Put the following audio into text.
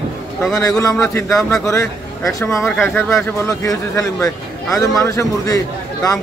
তখন এগুলো আমরা চিন্তা ভাবনা করে একসময় আমার কাইসার ভাই এসে বললো, কী হয়েছে সেলিম ভাই? আজ মানুষের মুরগি দাম।